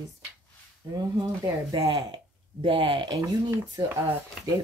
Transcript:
They're bad, bad. And you need to, they.